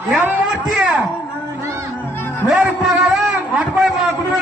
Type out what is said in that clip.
M மூர்த்தி வேறு போகாத. வடகோய்.